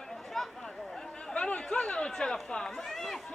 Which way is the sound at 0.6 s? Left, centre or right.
Centre.